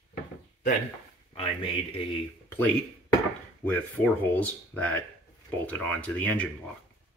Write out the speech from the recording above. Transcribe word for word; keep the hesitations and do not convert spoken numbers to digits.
Then I made a plate with four holes that bolted onto the engine block.